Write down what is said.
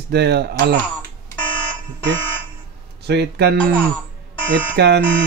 The alarm. Okay, so it can.